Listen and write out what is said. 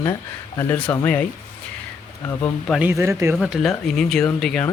നല്ലൊരു സമയമായി. അപ്പം പണി ഇതുവരെ തീർന്നിട്ടില്ല, ഇനിയും ചെയ്തുകൊണ്ടിരിക്കുകയാണ്.